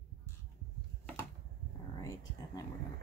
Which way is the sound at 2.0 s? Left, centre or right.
Centre.